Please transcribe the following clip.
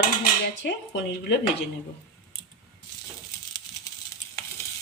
হয়ে গেছে, পনিরগুলো ভেজে নেব।